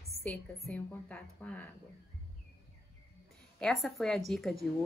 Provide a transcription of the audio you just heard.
Seca, sem o contato com a água. Essa foi a dica de hoje.